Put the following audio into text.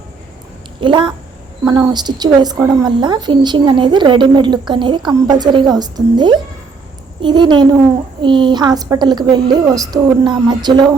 ఇలా మనం స్టిచ్ వేసుకోవడం వల్ల ఫినిషింగ్ అనేది రెడీమేడ్ లుక్ అనేది కంపల్సరీగా వస్తుంది. ఇది నేను ఈ హాస్పిటల్కి వెళ్ళి వస్తూ ఉన్న మధ్యలో.